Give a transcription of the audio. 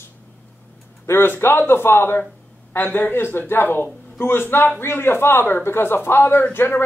There is God the Father, and there is the devil, who is not really a father, because a father generates.